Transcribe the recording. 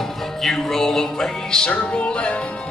You roll away, sir, roll.